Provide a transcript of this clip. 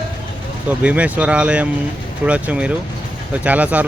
So Bhimeswaralayam చూడొచ్చు మీరు. So చాలాసార్లు.